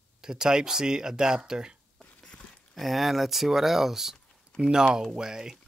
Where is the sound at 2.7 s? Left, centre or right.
Centre.